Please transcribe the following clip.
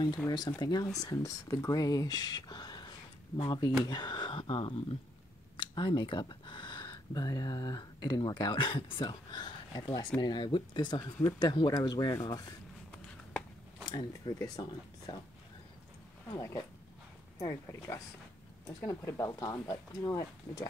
To wear something else, hence the grayish mauve eye makeup, but it didn't work out. So at the last minute I whipped this off, ripped down what I was wearing off and threw this on. So I like it. Very pretty dress. I was gonna put a belt on, but you know what? The dress.